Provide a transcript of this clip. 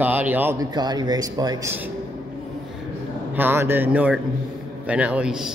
Ducati, all Ducati race bikes. Honda, Norton, Benelli's.